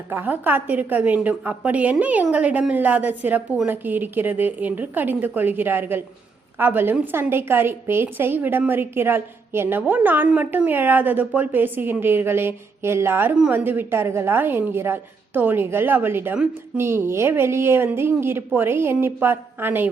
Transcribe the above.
உனக்காக காத்திருக்க வேண்டும். அப்படி என்ன எங்களிடமில்லாத சிறப்பு உனக்கு இருக்கிறது என்று கடிந்து கொள்கிறார்கள். அவளும் சண்டைக்காரி, பேச்சை விடமறுக்கிறாள். என்னவோ நான் மட்டும் எழாதது போல் பேசுகின்றீர்களே, எல்லாரும் வந்து விட்டார்களா என்கிறாள். தோழிகள் அவளிடம், நீயே வெளியே வந்து இங்கிருப்போரை எண்ணிப்பார், அனைவரும்.